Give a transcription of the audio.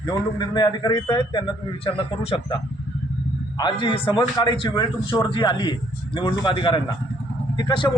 निवडणूक निर्णय अधिकारी इथं आहेत, त्यांना तुम्ही विचारणा करू शकता. आज जी समज काढायची वेळ तुमच्यावर जी आली आहे निवडणूक अधिकाऱ्यांना, ती कशामुळे?